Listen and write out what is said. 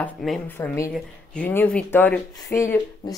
Mesma família, Juninho Vitório, filho do